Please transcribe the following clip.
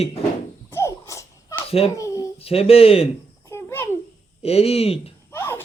7, 8.